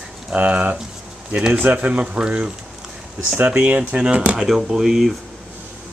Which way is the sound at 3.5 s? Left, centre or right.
Right.